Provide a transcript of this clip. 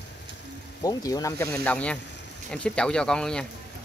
4.500.000 đồng nha. Em ship chậu cho con luôn nha.